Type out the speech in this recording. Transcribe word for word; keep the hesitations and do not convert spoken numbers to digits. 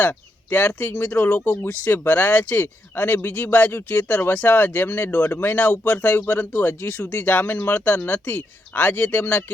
ત્યારથી જ મિત્રો લોકો ગુસ્સે ભરાયા છે. અને બીજી બાજુ ચૈતર વસાવા, જેમને દોઢ મહિના ઉપર થયું પરંતુ હજી સુધી જામીન મળતા નથી, આજે તેમના.